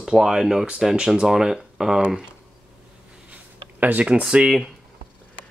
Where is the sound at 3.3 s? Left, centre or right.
Right.